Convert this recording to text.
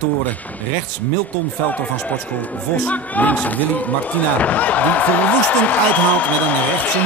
Toren. Rechts Milton Velter van Sportschool Vos. Links Willy Martina, die verwoestend uithaalt met een rechtse.